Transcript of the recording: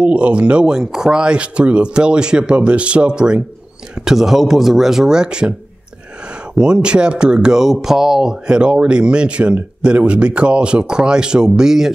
Of knowing Christ through the fellowship of his suffering to the hope of the resurrection. One chapter ago, Paul had already mentioned that it was because of Christ's obedience